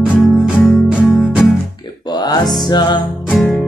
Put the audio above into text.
¿Qué pasa?